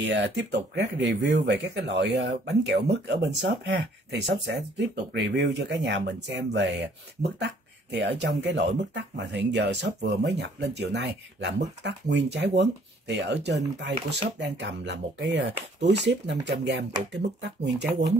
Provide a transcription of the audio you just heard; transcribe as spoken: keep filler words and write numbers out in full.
Thì tiếp tục các review về các cái loại bánh kẹo mứt ở bên shop ha. Thì shop sẽ tiếp tục review cho cả nhà mình xem về mứt tắc. Thì ở trong cái loại mứt tắc mà hiện giờ shop vừa mới nhập lên chiều nay là mứt tắc nguyên trái quấn. Thì ở trên tay của shop đang cầm là một cái túi ship năm trăm gam của cái mứt tắc nguyên trái quấn.